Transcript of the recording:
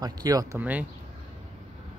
Aqui, ó, também.